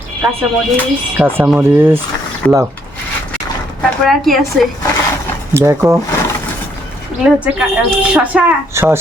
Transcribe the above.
কাঁচামরিচ। কাঁচামরিচ লাও। তারপর আর কি আছে? দেখো। এগুলো হচ্ছে শসা।